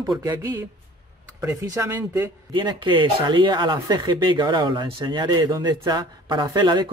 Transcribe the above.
Porque aquí precisamente tienes que salir a la CGP, que ahora os la enseñaré dónde está, para hacer la